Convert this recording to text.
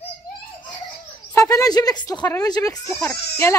صافي أنا نجيب لك السط الآخر، أنا نجيب لك السط الآخر. يلا.